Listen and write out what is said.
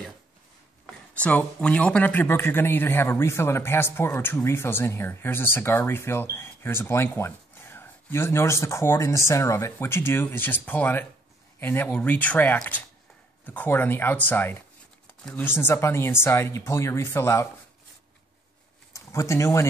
So when you open up your book, you're going to either have a refill and a passport or two refills in here. Here's a cigar refill, here's a blank one. You'll notice the cord in the center of it. What you do is just pull on it, and that will retract the cord on the outside. It loosens up on the inside. You pull your refill out, put the new one